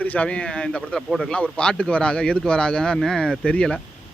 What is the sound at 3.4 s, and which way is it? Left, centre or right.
Speech, left.